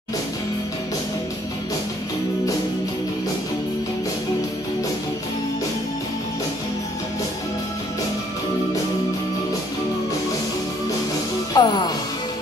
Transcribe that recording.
Ah.